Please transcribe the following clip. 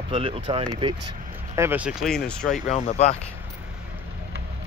Couple of little tiny bits, ever so clean and straight round the back.